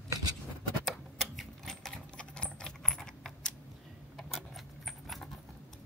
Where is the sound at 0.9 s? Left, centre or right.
Centre.